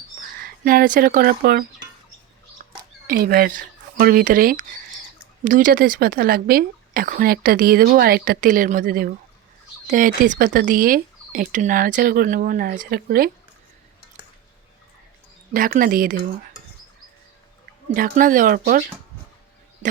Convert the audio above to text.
নাড়াচাড়া করার পর এইবার ওর ভিতরে দুইটা তেজপাতা লাগবে, এখন একটা দিয়ে দেবো আর একটা তেলের মধ্যে দেবো। তো তেজপাতা দিয়ে একটু নাড়াচাড়া করে নেবো। নাড়াচাড়া করে ঢাকনা দিয়ে দেবো। ঢাকনা দেওয়ার পর।